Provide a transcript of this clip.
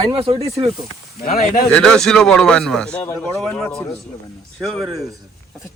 বাইন মাছ ওইটাই ছিল তো। না না, এটাও ছিল বড় বাইন মাছ। বড় বাইন মাছ ছিল, সেও বেড়ে গেছে। আচ্ছা।